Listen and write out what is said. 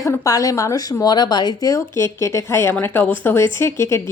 এখন পারলে মানুষ মরা বাড়িতেও কেক কেটে খায়, এমন একটা অবস্থা হয়েছে। কেকের।